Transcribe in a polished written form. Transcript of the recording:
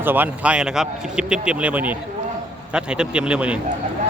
สวรรค์ไทยแล้วครับคลิปเต็มๆเลยมื้อนี้ จัดให้เต็มๆเลยมื้อนี้